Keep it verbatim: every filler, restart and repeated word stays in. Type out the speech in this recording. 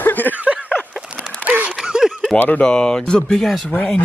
Water dog. There's a big ass rat in